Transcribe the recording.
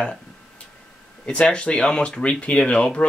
It's actually almost a repeat of an old